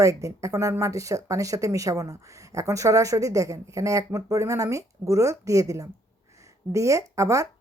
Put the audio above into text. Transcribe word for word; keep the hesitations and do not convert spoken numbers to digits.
কয়েকদিন। এখন আর মাটির পানির সাথে মিশাবো না। এখন সরাসরি দেখেন এখানে এক মুঠ পরিমাণ আমি গুঁড়ো দিয়ে দিলাম, দিয়ে আবার।